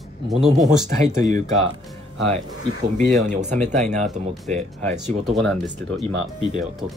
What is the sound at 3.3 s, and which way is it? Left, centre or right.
Speech, right.